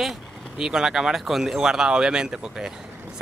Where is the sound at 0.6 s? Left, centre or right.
Centre.